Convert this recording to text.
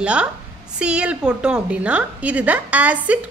Cl போட்டோம் அப்படின்னா இதுதான் ஆசிட்.